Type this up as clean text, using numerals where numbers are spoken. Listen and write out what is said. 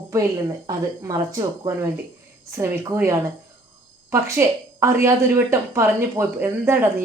ഉപ്പയിൽ നിന്ന് അത് മറച്ചു വെക്കുവാൻ വേണ്ടി ശ്രമിക്കുകയാണ്. പക്ഷേ അറിയാതൊരു വട്ടം പറഞ്ഞു പോയപ്പോൾ എന്താടാ നീ?